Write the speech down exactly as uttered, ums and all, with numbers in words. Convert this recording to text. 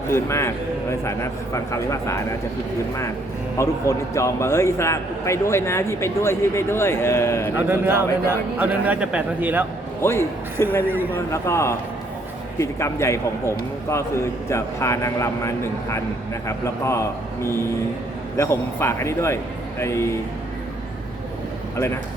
คืนมากบริษัทนะฟังคำพิพากษานะจะคึกคืนมากเพราะทุกคนนี่จองมาเฮ้ยอิสระไปด้วยนะพี่ไปด้วยพี่ไปด้วยเออ เอาเนื้อเนื้อเอาเนื้อเนื้อเอาเนื้อเนื้อจะแปดนาทีแล้ว โอ้ยครึ่งนาทีพอแล้วก็ กิจกรรมใหญ่ของผมก็คือจะพานางรำมาหนึ่งพันนะครับ แล้วก็มีแล้วผมฝากอันนี้ด้วยไอ อะไรนะ